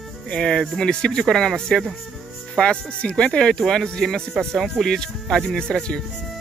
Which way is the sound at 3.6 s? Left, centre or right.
Centre.